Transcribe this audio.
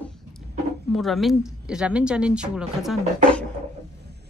མོ་ར་མེན་ར་མེན་ཅ་ལེན་ཇི་ལ་ཁ་ཚང་འདུག་ཤོ།